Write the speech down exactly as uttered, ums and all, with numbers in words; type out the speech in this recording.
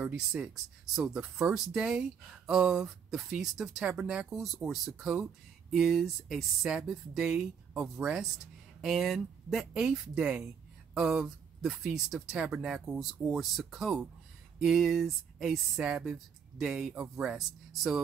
thirty-six. So the first day of the Feast of Tabernacles, or Sukkot, is a Sabbath day of rest, and the eighth day of the Feast of Tabernacles, or Sukkot, is a Sabbath day of rest. So